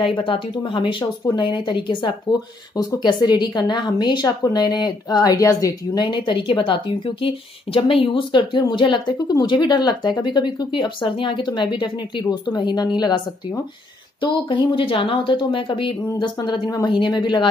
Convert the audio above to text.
बताती हूँ तो मैं हमेशा उसको नए नए तरीके से आपको उसको कैसे रेडी करना है, हमेशा आपको नए नए आइडियाज़ देती हूँ, नए नए तरीके बताती हूँ। क्योंकि जब मैं यूज़ करती हूँ और मुझे लगता है, क्योंकि मुझे भी डर लगता है कभी कभी, क्योंकि अब सर्दियाँ आ गई तो मैं भी डेफिनेटली रोज़ तो मैं हिना नहीं लगा सकती हूँ, तो कहीं मुझे जाना होता है तो मैं कभी 10-15 दिन में, महीने में भी लगा।